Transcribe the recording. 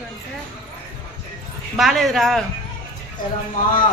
బాగాలేదురా.